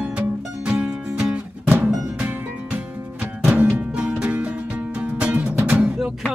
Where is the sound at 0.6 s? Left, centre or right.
Centre.